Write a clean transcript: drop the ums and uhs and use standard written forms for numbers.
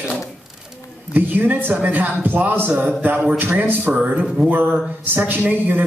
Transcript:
The units at Manhattan Plaza that were transferred were Section 8 units.